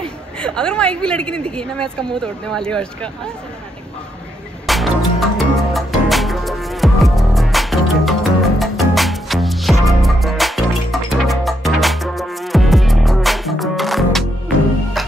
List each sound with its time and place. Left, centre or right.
0.0 s speech: centre
4.6 s music: centre